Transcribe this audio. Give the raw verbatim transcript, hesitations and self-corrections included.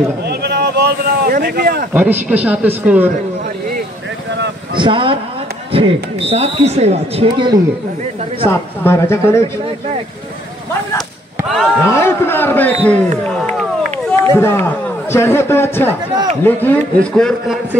और इसी के साथ स्कोर सात छह, सात की सेवा छह के लिए सात। महाराजा कॉलेज आउट मार बैठे, चढ़े तो अच्छा लेकिन स्कोर कार्ड से।